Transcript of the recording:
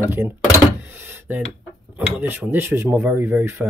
Then I've got this one. This was my very, very first.